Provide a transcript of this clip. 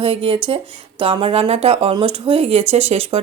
হয়ে গিয়েছে। তো আমার রান্নাটা অলমোস্ট হয়ে গিয়েছে। শেষ।